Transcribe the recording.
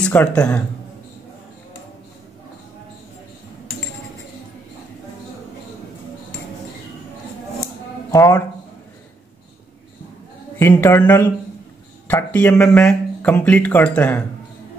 करते हैं। और इंटरनल 30 mm में कंप्लीट करते हैं।